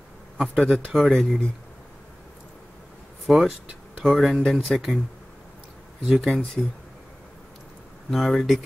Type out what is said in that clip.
After the third LED. First, third and then second, as you can see. Now I will decrease.